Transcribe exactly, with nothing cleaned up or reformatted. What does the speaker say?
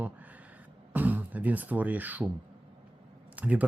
Він створює шум.